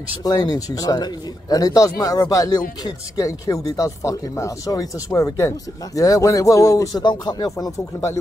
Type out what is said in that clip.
Explaining to you something. And it does matter about little kids getting killed. It does fucking matter. Sorry to swear again. Yeah, so don't cut me off when I'm talking about little.